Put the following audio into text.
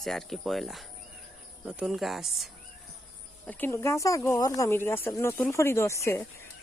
আর কি পয়লা নতুন গাছ আর কিন্তু গাছ আগর জামির গাছ নতুন করে ধরছে।